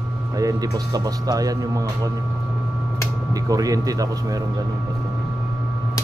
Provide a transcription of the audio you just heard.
Kaya hindi basta-basta yan yung mga kwan. Di kuryente tapos meron ganun.